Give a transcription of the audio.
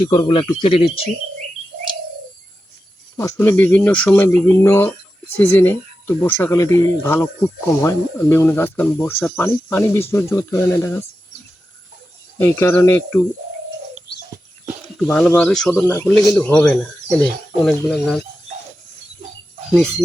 শিকড়গুলো একটু কেটে দিচ্ছি। আসলে বিভিন্ন সময় বিভিন্ন সিজনে তো বর্ষাকালে এটি ভালো খুব কম হয় বেগুন গাছ, কারণ বর্ষার পানি পানি বেশি সহ্য করতে পারে না এটা গাছ। এই কারণে একটু একটু ভালোভাবে সদর না করলে কিন্তু হবে না। এই অনেকগুলো গাছ নিচ্ছি।